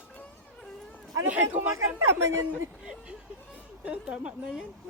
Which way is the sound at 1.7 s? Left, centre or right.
Right.